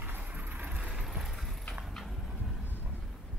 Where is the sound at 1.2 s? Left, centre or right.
Centre.